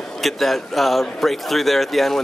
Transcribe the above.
Get that breakthrough there at the end when